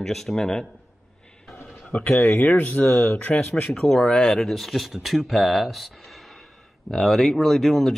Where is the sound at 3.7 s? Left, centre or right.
Centre.